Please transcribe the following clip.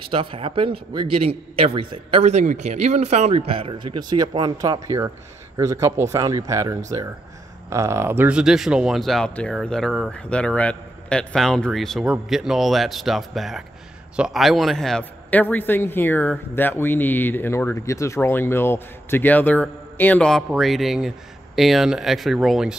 Stuff happens, we're getting everything we can, even the foundry patterns. You can see up on top here, there's a couple of foundry patterns there. There's additional ones out there that are at foundry, so we're getting all that stuff back. So I want to have everything here that we need in order to get this rolling mill together and operating and actually rolling.